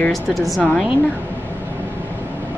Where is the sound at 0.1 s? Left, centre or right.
Centre.